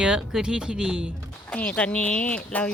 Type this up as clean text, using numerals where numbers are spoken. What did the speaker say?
ยอะคือที่ที่ดี นี่ตอนนี้เรา